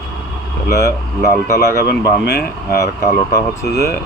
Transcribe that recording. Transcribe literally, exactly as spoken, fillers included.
তাহলে লালটা লাগাবেন বামে আর কালোটা হচ্ছে যে।